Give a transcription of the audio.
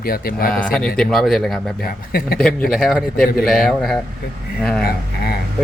เดียวเต็ม100% อันนี้เต็ม100%เลยครับแบบเดียวมันเต็มอยู่แล้วนี่เต็มอยู่แล้วนะฮะ ครับ